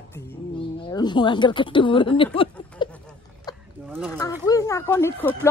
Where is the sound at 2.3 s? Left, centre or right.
Centre.